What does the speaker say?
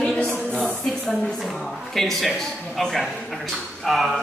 K to 6 only, sir. K to 6. Okay. Understood.